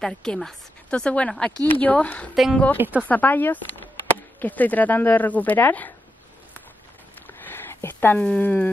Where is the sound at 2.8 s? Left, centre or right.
Right.